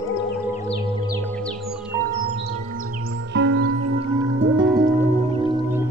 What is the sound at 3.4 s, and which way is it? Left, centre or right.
Music, right.